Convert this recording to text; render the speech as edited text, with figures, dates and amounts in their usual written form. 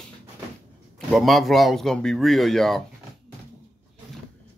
But my vlog's gonna be real, y'all.